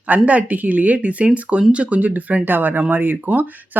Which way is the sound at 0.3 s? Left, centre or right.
Right.